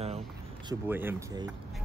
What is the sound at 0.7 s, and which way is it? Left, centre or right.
Speech, centre.